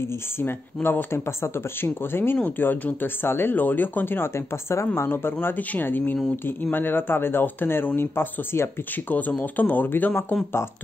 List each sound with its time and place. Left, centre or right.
0.8 s speech: left
4.6 s speech: left
5.6 s speech: left
5.9 s speech: left